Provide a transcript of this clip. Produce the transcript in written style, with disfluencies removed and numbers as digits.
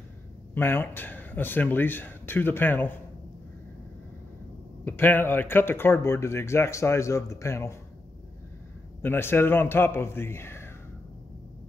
Mount assemblies to the panel. I cut the cardboard to the exact size of the panel. Then I set it on top of the